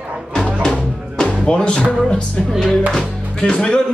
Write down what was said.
Buonasera, senorita. Kiss me good.